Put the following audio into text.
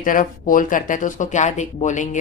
तरफ पोल करता है तो उसको क्या बोलेंगे?